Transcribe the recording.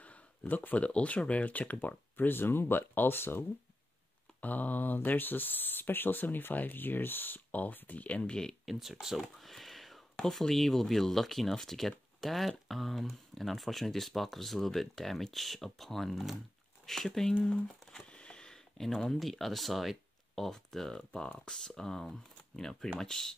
Look for the ultra rare checkerboard prism, but also there's a special 75 years of the NBA insert. So hopefully we'll be lucky enough to get that. And unfortunately this box was a little bit damaged upon shipping. And on the other side of the box, pretty much